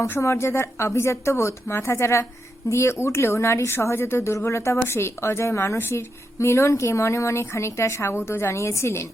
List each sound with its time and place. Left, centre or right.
0.2 s a woman's voice: left